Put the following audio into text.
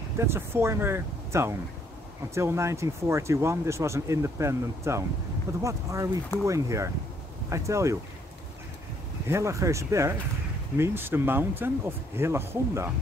That's a former town. Until 1941 this was an independent town. But what are we doing here? I tell you, Hillegersberg means the mountain of Hillegonda.